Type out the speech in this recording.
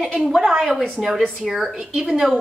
And what I always notice here, even though